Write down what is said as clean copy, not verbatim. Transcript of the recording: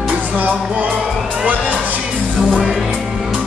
It's not warm when she's away.